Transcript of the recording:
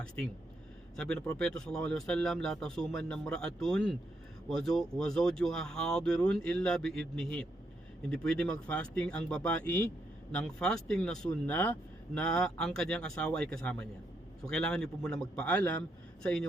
Fasting. Sabi ng Propeta sallallahu alaihi wasallam, la tasumanna imra'atun wa zawjuha hadirun illa biidnihi. Hindi pwede mag-fasting ang babae ng fasting na sunna na ang kanyang asawa ay kasama niya. So kailangan niyo po muna magpaalam sa inyo.